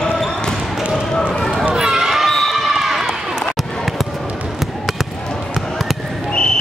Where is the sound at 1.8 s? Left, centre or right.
Centre.